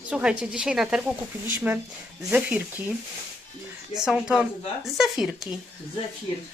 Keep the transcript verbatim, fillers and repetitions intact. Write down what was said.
Słuchajcie, dzisiaj na targu kupiliśmy zefirki. Są to zefirki. Zefir.